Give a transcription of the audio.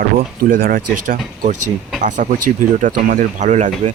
পারবো তুলে ধরার চেষ্টা করছি। আশা করছি ভিডিওটা তোমাদের ভালো লাগবে।